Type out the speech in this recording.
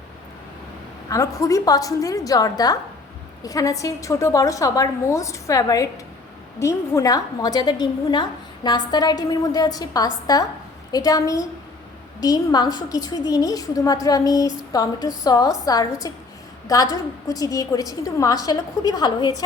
আমার খুবই পছন্দের জর্দা। এখানে আছে ছোট বড় সবার মোস্ট ফেভারিট ডিম ভুনা, মজাদার ডিম ভুনা। নাস্তার আইটেমের মধ্যে আছে পাস্তা। এটা আমি ডিম মাংস কিছুই দিইনি, শুধুমাত্র আমি টমেটো সস আর হচ্ছে গাজর কুচি দিয়ে করেছি, কিন্তু মাশাআল্লাহ খুবই ভালো হয়েছে।